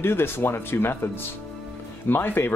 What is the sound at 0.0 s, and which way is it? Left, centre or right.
Speech, left.